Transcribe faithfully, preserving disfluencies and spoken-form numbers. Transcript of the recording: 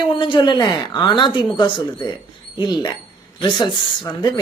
ஒன்னும் சொல்லல. ஆனா திமுக சொல்லுது இல்ல, ரிசல்ட்ஸ் வந்து.